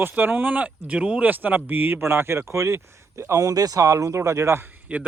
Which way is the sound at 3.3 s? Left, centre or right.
Right.